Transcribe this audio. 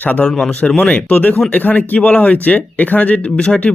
সাধারণ মানুষের মনে। তো দেখুন এখানে কি বলা হয়েছে, এখানে যে বিষয়টি